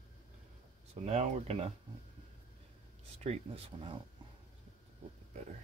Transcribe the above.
So now we're gonna straighten this one out a little bit better.